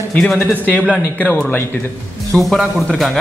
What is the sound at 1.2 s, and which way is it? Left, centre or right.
Speech, left.